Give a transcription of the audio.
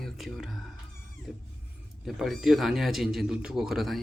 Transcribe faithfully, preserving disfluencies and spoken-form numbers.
귀여워라. 이제, 이제 빨리 뛰어다녀야지. 이제 눈 뜨고 걸어다니.